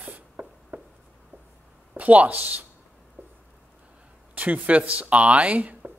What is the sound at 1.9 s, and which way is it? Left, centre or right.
Speech, right.